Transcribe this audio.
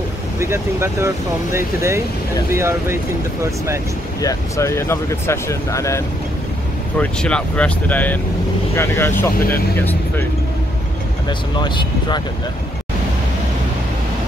We're getting better from day to day, and we are waiting the first match. Yeah, so yeah, another good session, and then probably chill out for the rest of the day, and we're going to go shopping and get some food. And there's a nice dragon there.